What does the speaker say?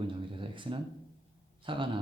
0이 돼서 x는 4가.